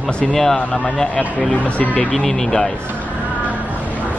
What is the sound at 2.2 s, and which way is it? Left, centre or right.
Speech, centre.